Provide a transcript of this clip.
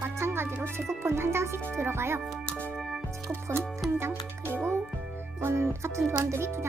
마찬가지로 제 쿠폰이 한 장씩 들어가요. 제 쿠폰 한 장, 그리고 이거는 같은 도안들이 두 장.